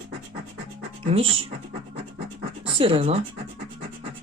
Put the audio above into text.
Miś. Syrena.